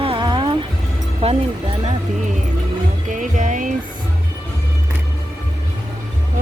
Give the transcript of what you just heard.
Paninda natin. Okay, guys.